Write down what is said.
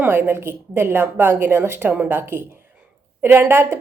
നൽകി. ഇതെല്ലാം ബാങ്കിന് നഷ്ടമുണ്ടാക്കി. 2000.